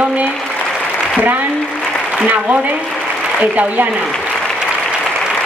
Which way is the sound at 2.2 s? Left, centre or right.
Right.